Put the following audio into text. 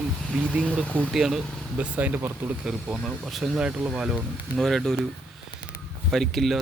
വീതിയും കൂടെ കൂട്ടിയാണ് ബസ് അതിന്റെ പുറത്തൂടെ കയറി പോകുന്നത്. വർഷങ്ങളായിട്ടുള്ള പാലമാണ്, ഇന്നുവരായിട്ടൊരു പരിക്കില്ല.